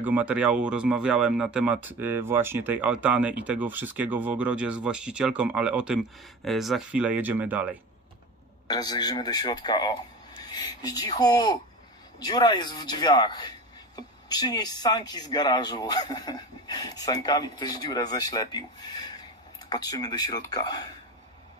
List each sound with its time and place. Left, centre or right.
0.0 s speech: centre
8.6 s speech: centre